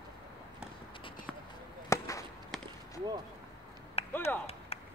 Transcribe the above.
우와. 너야.